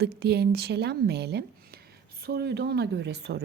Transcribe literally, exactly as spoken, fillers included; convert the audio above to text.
diye endişelenmeyelim. Soruyu da ona göre soruyorum.